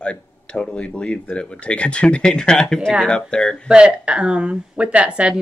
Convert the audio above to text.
I totally believe that it would take a 2-day drive to get up there. But with that said,